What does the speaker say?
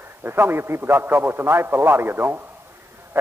Some of you people got troubles tonight, but a lot of you don't.